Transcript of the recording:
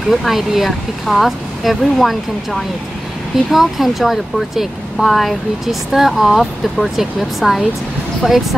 Good idea because everyone can join it. People can join the project by register of the project website. For example,